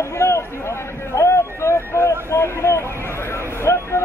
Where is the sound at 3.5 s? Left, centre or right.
Left.